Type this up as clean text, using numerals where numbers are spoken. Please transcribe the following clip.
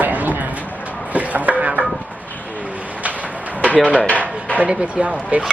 ไปอันนี้นะ ค่ำ ไปเที่ยวไหน ๆ ไม่ได้ไปเที่ยวไป